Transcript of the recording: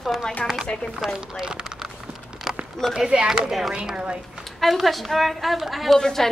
Phone, like how many seconds do I like? Look, is it actually gonna ring or like? I have a question. All right, I have We'll pretend.